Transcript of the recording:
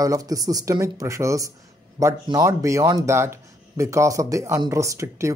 Of the systemic pressures, but not beyond that because of the unrestrictive